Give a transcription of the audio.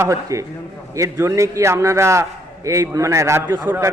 হচ্ছে, এর জন্যে কি আপনারা এই মানে রাজ্য সরকার?